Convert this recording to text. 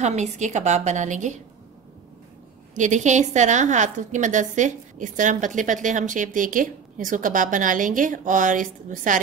हम इसके कबाब बना लेंगे। ये देखें, इस तरह हाथों की मदद से इस तरह पतले पतले हम शेप दे के इसको कबाब बना लेंगे और इस सारे।